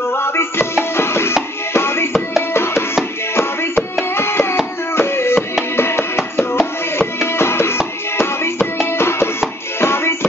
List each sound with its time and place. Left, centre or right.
0.1 s music: left
4.1 s a sound: left
4.9 s music: left
5.8 s chopping: left
7.3 s music: left